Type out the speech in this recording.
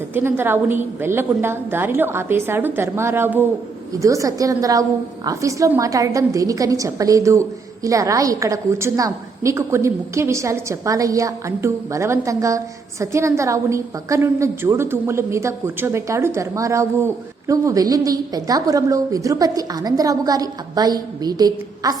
సత్యానందరావుని వెళ్లకుండా దారిలో ఆపేశాడు ధర్మారావు. ఇదో సత్యానందరావు, ఆఫీస్లో మాట్లాడడం దేనికని చెప్పలేదు. ఇలా రా, ఇక్కడ కూర్చుందాం, నీకు కొన్ని ముఖ్య విషయాలు చెప్పాలయ్యా అంటూ బలవంతంగా సత్యానందరావుని పక్కనున్న జోడు తూముల మీద కూర్చోబెట్టాడు ధర్మారావు. నువ్వు వెళ్ళింది పెద్దాపురంలో వెదురుపత్తి ఆనందరావు గారి అబ్బాయి బీటెక్. ఆ